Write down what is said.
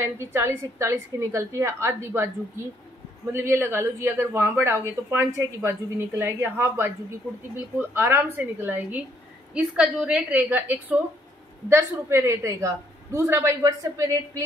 की 40-41 की निकलती है आधी बाजू की, मतलब ये लगा लो जी अगर वहां बढ़ाओगे तो 5-6 की बाजू भी निकल आएगी, हाफ बाजू की कुर्ती बिल्कुल आराम से निकल आएगी। इसका जो रेट रहेगा 110 रुपये रेट रहेगा। दूसरा भाई व्हाट्सएप पे रेट।